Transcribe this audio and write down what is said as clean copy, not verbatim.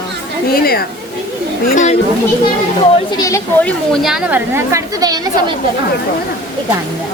മീനയാ. കോഴിച്ചെടിയിലെ കോഴി മൂഞ്ഞാന്ന് പറയുന്നത് കടുത്ത വേനൽ സമയത്ത് ഈ കാണുന്നത്.